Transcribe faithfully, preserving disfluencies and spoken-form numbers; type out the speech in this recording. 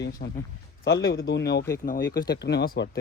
Tension नाही. चाललंय होते दोन नाव, एक नाव, एकच ट्रॅक्टर नाही असं वाटतंय.